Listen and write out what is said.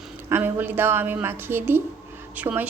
আমি বলি দাও আমি মাখিয়ে দিই। সময়।